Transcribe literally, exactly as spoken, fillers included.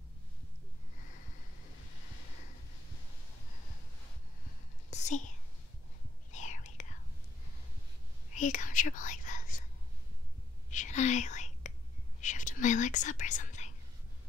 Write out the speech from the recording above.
See? There we go. Are you comfortable like this? Should I, like, shift my legs up or something?